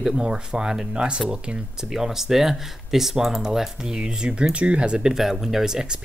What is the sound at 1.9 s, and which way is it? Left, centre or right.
Speech, centre.